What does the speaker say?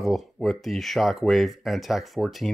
With the Shockwave and TAC 14.